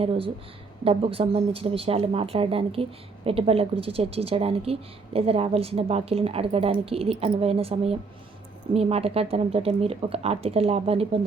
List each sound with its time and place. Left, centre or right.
0.0 s speech: right